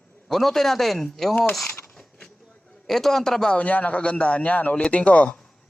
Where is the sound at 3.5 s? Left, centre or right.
Left.